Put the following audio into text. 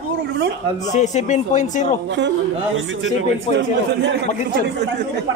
Si 7.0. 7.0. Maglitsyon.